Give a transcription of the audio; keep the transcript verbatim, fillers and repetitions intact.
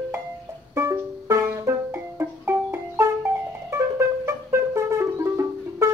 (no speech)